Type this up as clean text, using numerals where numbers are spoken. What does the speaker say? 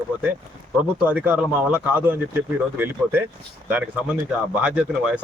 ప్రభుత్వ అధికారులు మా వల్ల కాదు అని చెప్పి ఈరోజు వెళ్ళిపోతే దానికి సంబంధించి ఆ బాధ్యతని వైఎస్ఆర్.